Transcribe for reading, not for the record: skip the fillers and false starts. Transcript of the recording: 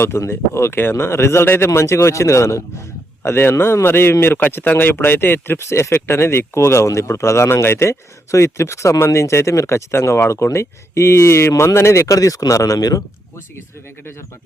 అవుతుంది. ఓకే అన్న, రిజల్ట్ అయితే మంచిగా వచ్చింది కదన్న. అదే అన్న, మరి మీరు ఖచ్చితంగా ఇప్పుడైతే త్రిప్స్ ఎఫెక్ట్ అనేది ఎక్కువగా ఉంది ఇప్పుడు ప్రధానంగా అయితే. సో ఈ త్రిప్స్కి సంబంధించి అయితే మీరు ఖచ్చితంగా వాడుకోండి. ఈ మందు అనేది ఎక్కడ తీసుకున్నారన్న మీరు? కోసిగి శ్రీ వెంకటేశ్వర.